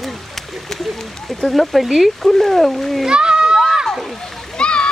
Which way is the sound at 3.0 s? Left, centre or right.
Right.